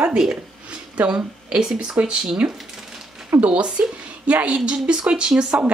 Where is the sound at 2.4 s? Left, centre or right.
Right.